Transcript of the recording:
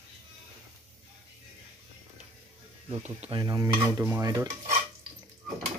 Luto tayo ng menudo mga idol.